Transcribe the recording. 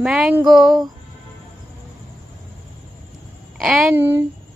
Mango. N.